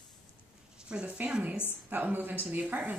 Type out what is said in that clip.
For the families that will move into the apartment